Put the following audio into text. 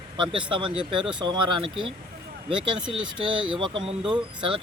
పంపిస్తామని చెప్పారు సోమవారానికి. Vacancy list ఇవ్వకముందు.